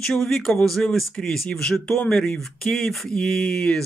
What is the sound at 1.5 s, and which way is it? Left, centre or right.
Speech, centre.